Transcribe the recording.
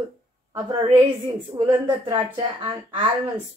அப்புறம் ரேசின்ஸ் உலர்ந்த திராட்சை அண்ட் ஆல்மண்ட்ஸ்.